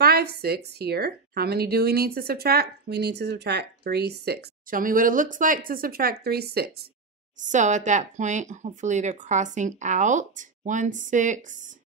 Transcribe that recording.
5, 6 here. How many do we need to subtract? We need to subtract 3, 6. Show me what it looks like to subtract 3, 6. So at that point, hopefully they're crossing out 1, 6,